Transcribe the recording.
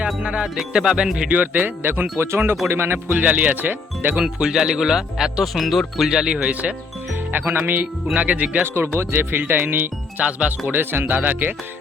আপনারা দেখতে পাবেন ভিডিওতে, দেখুন প্রচণ্ড পরিমাণে ফুলজালি আছে। দেখুন ফুলজালিগুলো এত সুন্দর ফুলজালি হয়েছে। এখন আমি উনাকে জিজ্ঞাসা করব যে ফিল্ডটা ইনি চাষবাস করেছেন দাদাকে।